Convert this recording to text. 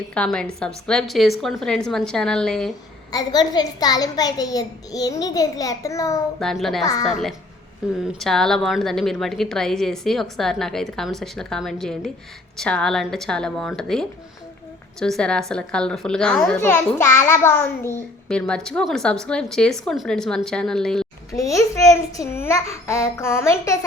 Comment, subscribe చేసుకోండి friends మన ఛానల్ని. అదిగోండి ఫ్రెండ్స్, తాలింపు అయితే ఎన్ని దేంట్లో ఎత్తున్నావు? దాంట్లోనే వేస్తారులే. చాలా బాగుంటుందండి. మీరు మటుకి ట్రై చేసి ఒకసారి నాకైతే కామెంట్ సెక్షన్లో కామెంట్ చేయండి. చాలా అంటే చాలా బాగుంటుంది. చూసారా, అసలు కలర్ఫుల్గా ఉంది కదా పప్పు. చాలా బాగుంది. మీరు మర్చిపోకుండా సబ్స్క్రైబ్ చేసుకోండి ఫ్రెండ్స్ మన ఛానల్ని. ప్లీజ్ ఫ్రెండ్స్, చిన్న కామెంట్.